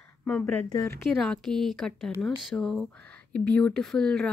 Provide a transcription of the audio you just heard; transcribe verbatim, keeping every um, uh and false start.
మా బ్రదర్కి రాఖీ కట్టాను. సో ఈ బ్యూటిఫుల్.